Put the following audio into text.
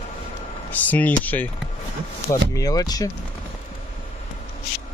С нишей под мелочи.